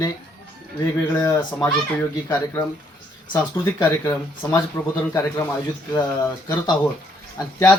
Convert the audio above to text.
वेगवेगळ्या समाजोपयोगी कार्यक्रम, सांस्कृतिक कार्यक्रम, समाज प्रबोधन कार्यक्रम आयोजित करत आहोत आणि त्याच.